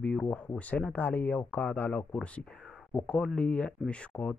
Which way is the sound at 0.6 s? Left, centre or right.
Left.